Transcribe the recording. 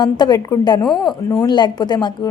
అంతా పెట్టుకుంటాను. నూనె లేకపోతే మాకు.